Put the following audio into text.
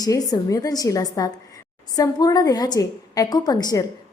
संवेदनशील असतात. संपूर्ण देहाचे ॲक्युपंक्चर.